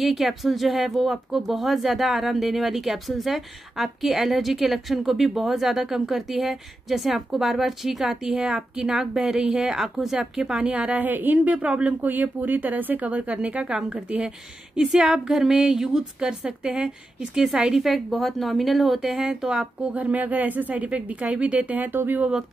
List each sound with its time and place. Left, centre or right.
0.0 s a woman's voice: centre
10.7 s speech: right
11.5 s speech: right
12.0 s a woman's voice: right; by 17.8 s centre
17.8 s speech: centre
19.1 s a woman's voice: centre
19.8 s speech: right